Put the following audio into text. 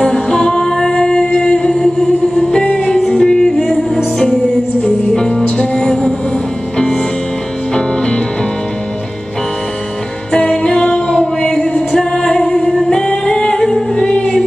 Heart bears grievances, betrayals. I know with time everything.